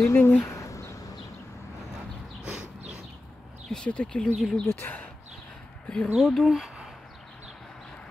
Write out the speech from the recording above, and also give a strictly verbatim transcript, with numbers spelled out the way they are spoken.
Зелени. И все-таки люди любят природу.